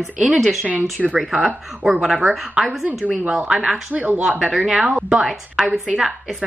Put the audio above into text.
In addition to the breakup or whatever, I wasn't doing well. I'm actually a lot better now, but I would say that especially